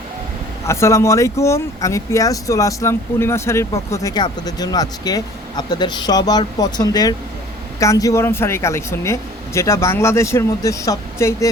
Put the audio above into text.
আসসালামু আলাইকুম, আমি পিয়াস চলে আসলাম পূর্ণিমা শাড়ির পক্ষ থেকে আপনাদের জন্য আজকে আপনাদের সবার পছন্দের কাঞ্জিভরম শাড়ির কালেকশন নিয়ে, যেটা বাংলাদেশের মধ্যে সবচাইতে